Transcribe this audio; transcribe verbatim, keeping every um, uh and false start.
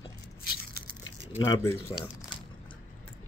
Not a big fan.